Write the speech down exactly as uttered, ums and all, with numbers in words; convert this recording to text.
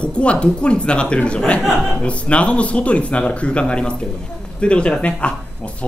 ここはどこに繋がってるんでしょうかね。もう謎の外に繋がる空間がありますけれども。続いてこちらですね。あ、もう。